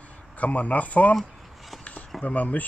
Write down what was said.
Kann man nachformen, wenn man möchte.